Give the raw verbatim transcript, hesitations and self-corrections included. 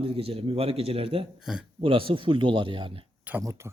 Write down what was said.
Geceler, mübarek gecelerde burası full dolar yani. Tam mutlaka.